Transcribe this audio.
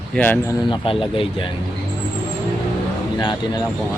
Yan, ano nakalagay dyan? Hindi natin alam kung